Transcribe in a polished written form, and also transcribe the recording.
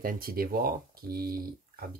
Enn ti devwar ki